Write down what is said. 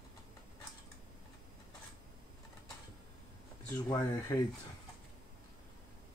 This is why I hate